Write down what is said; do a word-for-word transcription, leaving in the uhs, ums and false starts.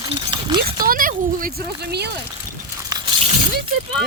Ніхто не гуглить, зрозуміли? Висипай.